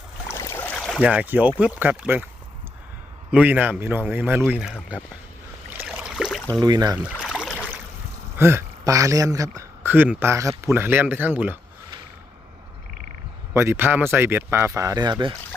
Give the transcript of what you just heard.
หญ้าเขียวปึ๊บครับเบิ่ง ลุยน้ำพี่น้องเอ้ยมาลุยน้ำครับ มาลุยน้ำ เฮ้ยปลาแล่นครับขึ้นปลาครับผู้น่ะแล่นไปทางบุญเหรอ ว่าที่พามาใส่เบ็ดปลาฝาได้ครับเด้อ